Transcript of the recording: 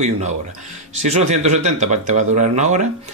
Y una hora. Si son 170, te va a durar una hora.